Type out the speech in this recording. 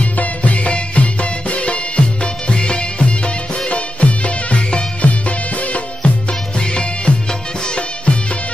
(no speech)